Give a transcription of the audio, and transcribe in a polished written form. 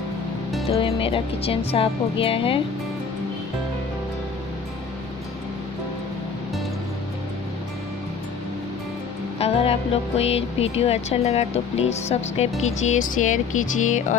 तो ये मेरा किचन साफ़ हो गया है। अगर आप लोग को ये वीडियो अच्छा लगा तो प्लीज़ सब्सक्राइब कीजिए, शेयर कीजिए और।